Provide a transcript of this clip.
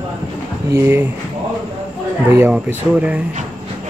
ये भैया वहाँ पे सो रहे हैं।